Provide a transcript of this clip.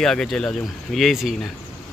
आगे चला जाऊँ, यही सीन है।